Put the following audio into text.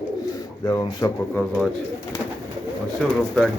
Де вам ще показати? Ось жовтенький.